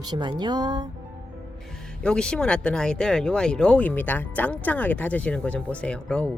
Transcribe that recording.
잠시만요. 여기 심어놨던 아이들, 요 아이 러우입니다. 짱짱하게 다져지는 거 좀 보세요. 러우.